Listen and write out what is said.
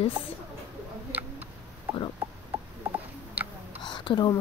Hold up. I thought I almost.